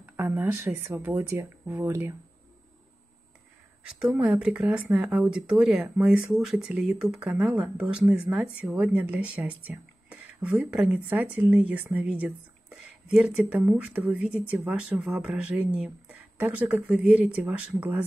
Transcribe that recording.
О нашей свободе воли. Что моя прекрасная аудитория, мои слушатели YouTube-канала должны знать сегодня для счастья? Вы проницательный ясновидец. Верьте тому, что вы видите в вашем воображении, так же, как вы верите вашим глазам.